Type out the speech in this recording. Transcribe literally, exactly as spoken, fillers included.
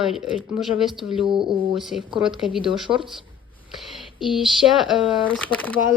Може, виставлю у цей в коротке відео shorts. І ще е, розпакували.